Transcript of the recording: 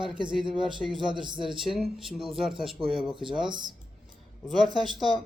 Herkese iyidir ve her şey güzeldir sizler için. Şimdi Uzertaş boyaya bakacağız. Uzertaş'ta